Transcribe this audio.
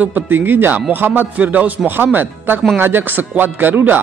Petingginya Muhammad Firdaus Muhammad tak mengajak skuad Garuda.